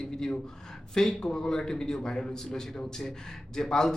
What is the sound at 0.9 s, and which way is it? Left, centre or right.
A man's voice, centre.